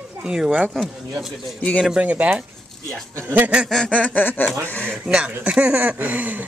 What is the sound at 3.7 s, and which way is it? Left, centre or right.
Speech, centre.